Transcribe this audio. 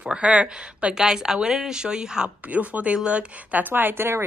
For her. But guys, I wanted to show you how beautiful they look. That's why I didn't.